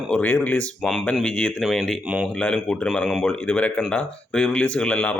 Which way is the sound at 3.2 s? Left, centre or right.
Left.